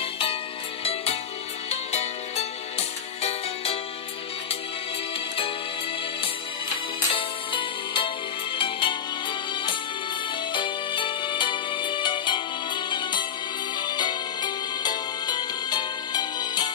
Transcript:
(no speech)